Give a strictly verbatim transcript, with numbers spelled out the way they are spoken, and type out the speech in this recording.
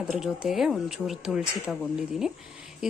ಅದ್ರ ಜೊತೆಗೆ ಒಂಚೂರು ತುಳಸಿ ತಗೊಂಡಿದ್ದೀನಿ.